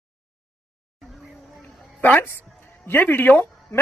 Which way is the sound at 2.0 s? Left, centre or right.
Left.